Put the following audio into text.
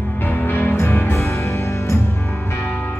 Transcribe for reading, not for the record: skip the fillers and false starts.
(no speech)